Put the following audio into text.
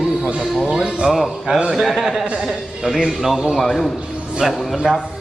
ทศพล อ๋อเออใช่ใช่ตอนนี้น้องก็มาอยู่หลายคนกัน ครับ.